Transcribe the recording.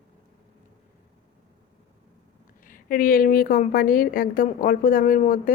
Realme কোম্পানির একদম অল্প দামের মধ্যে।